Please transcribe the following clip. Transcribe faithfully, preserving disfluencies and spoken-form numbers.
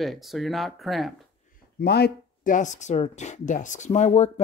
Big, so you're not cramped. My desks are desks. My work